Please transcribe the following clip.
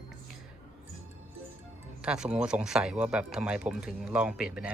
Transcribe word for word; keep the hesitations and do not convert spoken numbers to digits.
ถ้าสมมติว่าสงสัยว่าแบบทำไมผมถึงลองเปลี่ยนเป็น